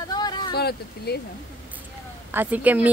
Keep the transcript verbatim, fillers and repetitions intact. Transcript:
Solo te utilizan. Así que